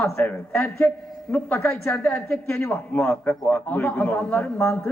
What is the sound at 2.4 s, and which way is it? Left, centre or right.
A man's voice, left.